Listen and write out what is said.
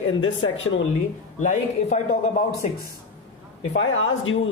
In this section only, like if I talk about 6, if I asked you